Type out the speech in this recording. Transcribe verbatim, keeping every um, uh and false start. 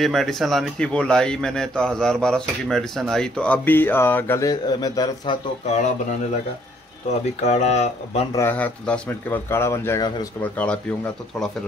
ये मेडिसिन लानी थी वो लाई मैंने, तो हज़ार बारह सौ की मेडिसिन आई। तो अभी आ, गले में दर्द था तो काढ़ा बनाने लगा, तो अभी काढ़ा बन रहा है, तो दस मिनट के बाद काढ़ा बन जाएगा, फिर उसके बाद काढ़ा पीऊँगा तो थोड़ा फिर।